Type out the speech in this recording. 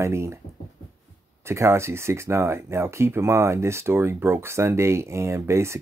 Tekashi 6ix9ine. Now, keep in mind, this story broke Sunday, and basically